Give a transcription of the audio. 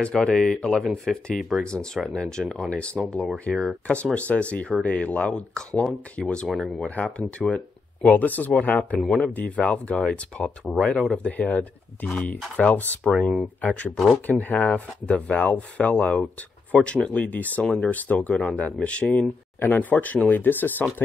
Got a 1150 Briggs & Stratton engine on a snowblower here. Customer says he heard a loud clunk. He was wondering what happened to it. Well, this is what happened. One of the valve guides popped right out of the head. The valve spring actually broke in half. The valve fell out. Fortunately, the cylinder is still good on that machine. And unfortunately, this is something